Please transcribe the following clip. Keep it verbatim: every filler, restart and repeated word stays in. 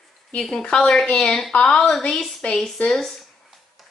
You can color in all of these spaces.